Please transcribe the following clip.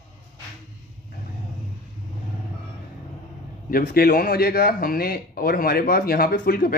जब scale on हो जाएगा हमने, और हमारे पास यहाँ पे फुल।